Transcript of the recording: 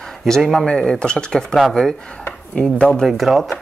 Jeżeli mamy troszeczkę wprawy i dobry grot,